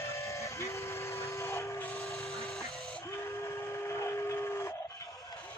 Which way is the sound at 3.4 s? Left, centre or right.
Left.